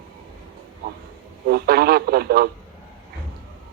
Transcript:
ಹಾಂ, ನಿಮ್ಮ ತಂಗಿ ಹೆಸರು ಅಂತ.